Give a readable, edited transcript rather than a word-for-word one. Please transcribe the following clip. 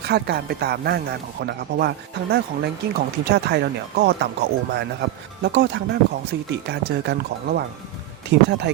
คาดการณ์ไปตามหน้างานของเขานะครับ เพราะว่าทางด้านของ ranking ของทีมชาติไทยเราเนี่ยก็ต่ำกว่าโอมานนะครับ แล้วก็ทางด้านของสถิติการเจอกันของระหว่าง ทีมชาติไทย